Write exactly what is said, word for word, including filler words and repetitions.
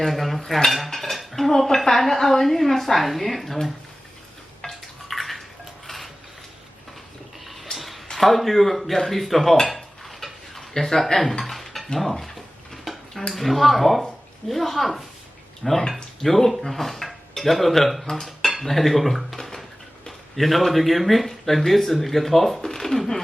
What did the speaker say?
Jag kan skära. โอ้โหป๊าป๊าแล้วเอาไอ้นี่มาใส่นี่ How do you get this to half? Jag sa en. No. You want half? Nu är halv. No. Jo, Jaha. Jag behövde. Nej, det går bra. You know what you give me? Like this and you get half?